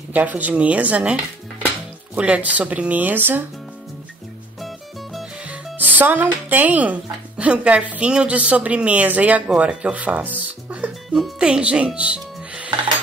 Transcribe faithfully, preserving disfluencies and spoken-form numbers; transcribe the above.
Garfo de mesa, né? Colher de sobremesa. Só não tem o garfinho de sobremesa. E agora, o que eu faço? Não tem, gente.